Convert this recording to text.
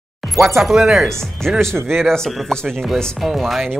What's up, learners? Junior Silveira, sou professor de inglês online.